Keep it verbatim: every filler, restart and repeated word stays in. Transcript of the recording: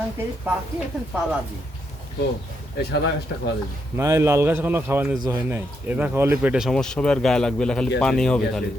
পাখি এখন পালা দিই। ও, এই সাদা ঘাসটা খাওয়া যাবে? না, এই লাল ঘাস এখনো খাওয়া নির্য হয় নাই। এটা খাওয়ালে পেটে সমস্যা হবে আর গায়ে লাগবে না, খালি পানি হবে খালি।